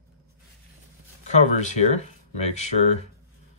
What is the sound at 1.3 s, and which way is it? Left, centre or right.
Speech, centre.